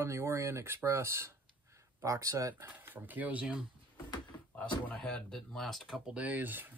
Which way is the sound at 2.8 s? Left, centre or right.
Right.